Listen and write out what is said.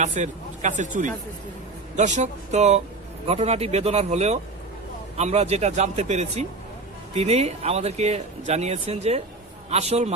কাচের চুড়ি। দর্শক, তো ঘটনাটি বেদনার হলেও আমরা যেটা জানতে পেরেছি, তিনি আমাদেরকে জানিয়েছেন যে আসল।